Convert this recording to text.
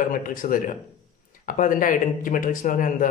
Matrix തരിക. അപ്പോൾ അതിന്റെ ഐഡൻറ്റിറ്റി മെട്രിക്സ് എന്ന് പറഞ്ഞാൽ എന്താ?